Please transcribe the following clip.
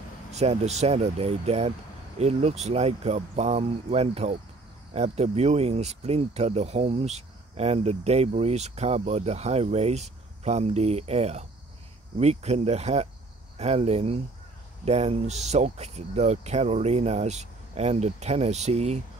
said Saturday that it looks like a bomb went off after viewing splintered homes and debris-covered highways from the air. Weakened Helene then soaked the Carolinas and Tennessee.